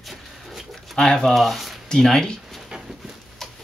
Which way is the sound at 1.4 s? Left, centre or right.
Centre.